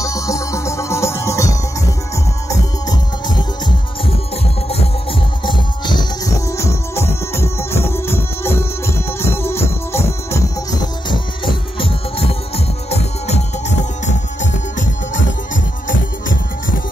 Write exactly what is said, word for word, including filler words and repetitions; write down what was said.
(no speech)